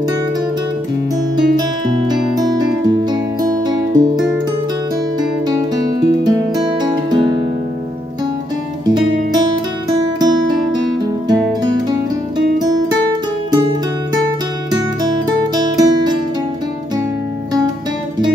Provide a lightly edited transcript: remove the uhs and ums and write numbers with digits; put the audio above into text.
(no speech)